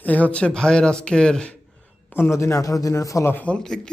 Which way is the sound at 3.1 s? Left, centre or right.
Left.